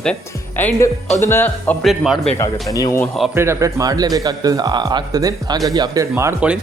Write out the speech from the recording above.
And ಅದನ್ನು update ಮಾಡಬೇಕಾಗುತ್ತೆ. ನೀವು ಅಪ್ಡೇಟ್ ಮಾಡಲೇಬೇಕಾಗ್ತದೆ. ಹಾಗಾಗಿ ಅಪ್ಡೇಟ್ ಮಾಡ್ಕೊಳ್ಳಿ.